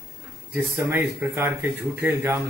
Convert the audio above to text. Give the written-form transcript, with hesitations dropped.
जिस समय इस प्रकार के झूठे इल्जाम।